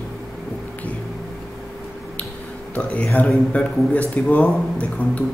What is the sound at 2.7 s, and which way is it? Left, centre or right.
Speech, centre.